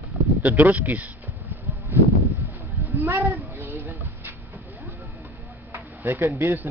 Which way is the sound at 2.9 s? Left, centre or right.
Right.